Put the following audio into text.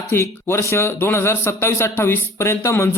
आर्थिक वर्ष 2027-28 पर्यंत मंजूर.